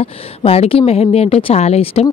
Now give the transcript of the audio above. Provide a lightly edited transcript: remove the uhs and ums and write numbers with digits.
వాడికి మెహందీ అంటే చాలా ఇష్టం.